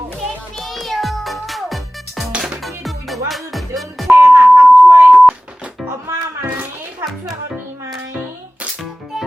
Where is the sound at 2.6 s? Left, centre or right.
Centre.